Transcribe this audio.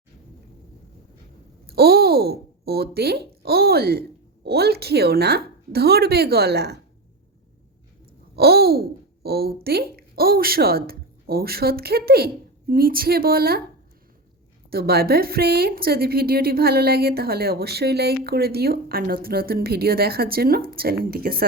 ও, ওতে ওল, ওল খেও না ধরবে গলা। ঔ, ঔতে ঔষধ, ঔষধ খেতে মিছে বলা। তো bye bye friend, যদি ভিডিওটি ভালো লাগে তাহলে অবশ্যই লাইক করে দিও, আর নতুন নতুন ভিডিও দেখার জন্য চ্যানেলটিকে।